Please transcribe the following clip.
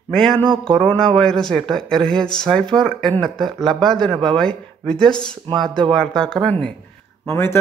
මේ අනුව කොරෝනා වෛරසයට එරෙහි සයිෆර් එන්නත ලබා දෙන බවයි විදෙස් මාධ්‍ය වාර්තා කරන්නේ. මම.